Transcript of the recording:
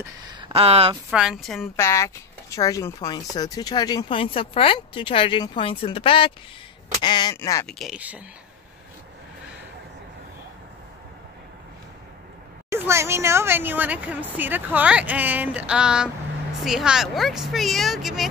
Front and back charging points. So two charging points up front, two charging points in the back, and navigation. Please let me know when you want to come see the car and see how it works for you. Give me a